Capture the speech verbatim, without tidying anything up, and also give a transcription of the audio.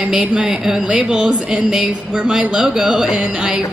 I made my own labels and they were my logo, and I